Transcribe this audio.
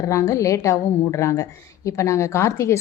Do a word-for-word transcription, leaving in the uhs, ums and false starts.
லேட்டாகவும் மூடுறாங்க. இப்போ நாங்கள் கார்த்திகை.